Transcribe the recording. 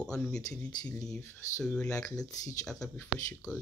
On maternity leave, so we were like, let's see each other before she goes.